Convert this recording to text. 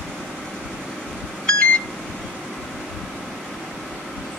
(no speech)